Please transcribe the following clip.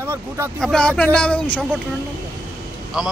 আমার গোটা আপনার নাম এবং সংগঠনের নাম?